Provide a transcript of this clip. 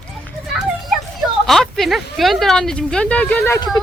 Aferin. Gönder anneciğim. Gönder gönder küpü.